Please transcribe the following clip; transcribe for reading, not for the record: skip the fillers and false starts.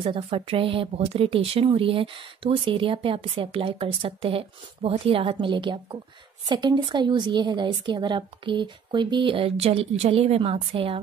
ज़्यादा फट रहे हैं, बहुत इरिटेशन हो रही है, तो उस एरिया पे आप इसे अप्लाई कर सकते हैं, बहुत ही राहत मिलेगी आपको। सेकंड इसका यूज़ ये है गाइस कि अगर आपके कोई भी जले हुए मार्क्स है या